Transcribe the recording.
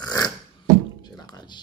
Silakan.